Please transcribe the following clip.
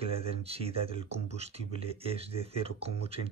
Que la densidad del combustible es de 0,85.